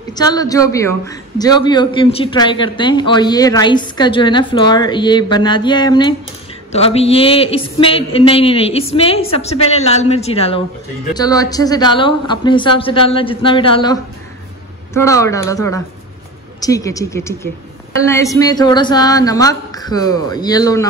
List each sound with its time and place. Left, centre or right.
0.1 s a man's voice: centre
15.0 s a man's voice: centre